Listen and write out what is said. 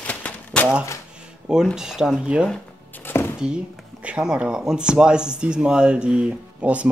Ja. Und dann hier die Kamera. Und zwar ist es diesmal die Osmo.